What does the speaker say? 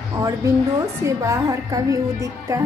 और विंडो से बाहर का व्यू दिखता।